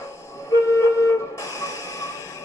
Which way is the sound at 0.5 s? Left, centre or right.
Left.